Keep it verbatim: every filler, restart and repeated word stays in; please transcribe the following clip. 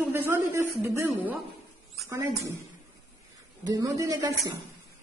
Besoin de deux, de deux mots, ce qu'on a dit. Deux mots de négation.